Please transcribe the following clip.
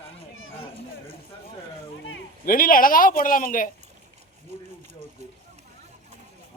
வெளியில அழகா போடலாமுங்க.